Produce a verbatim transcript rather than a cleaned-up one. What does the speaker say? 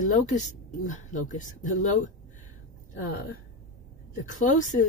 Locust, locust, the low, uh, the closest.